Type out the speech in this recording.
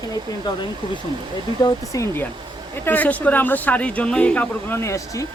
এই প্রিন্টটাও দেখেন খুবই সুন্দর। এই দুইটা হচ্ছে ইন্ডিয়ান। বিশেষ করে আমরা শাড়ির জন্য এই কাপড়গুলো নিয়ে আসছি।